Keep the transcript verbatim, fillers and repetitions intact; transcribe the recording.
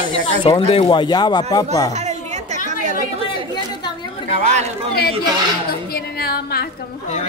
Son de guayaba, papá. Tres dientitos tiene nada más. Como.